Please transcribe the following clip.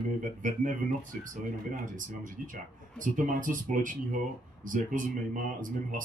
Mi ve dne v noci psali novináři, jestli mám řidičák. Co to má co společného s mým hlasem?